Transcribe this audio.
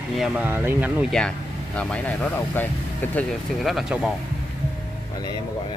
Anh em lấy ngắn nuôi dài. Máy này rất là ok, thực sự rất là trâu bò. Và là em gọi.